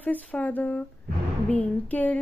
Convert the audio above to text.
His father being killed.